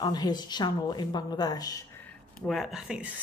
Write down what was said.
On his channel in Bangladesh, where I think it's